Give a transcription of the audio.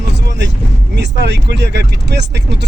Дзвонить мій старий колега-підписник, ну.